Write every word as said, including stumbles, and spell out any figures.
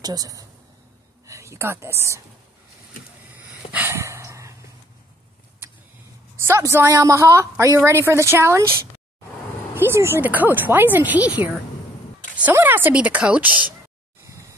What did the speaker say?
Joseph, you got this. Sup, Yamaha? Are you ready for the challenge? He's usually the coach. Why isn't he here? Someone has to be the coach.